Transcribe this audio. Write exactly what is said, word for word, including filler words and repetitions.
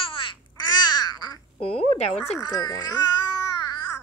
Oh, that was a good one.